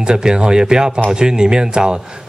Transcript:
这边吼，也不要跑去里面找。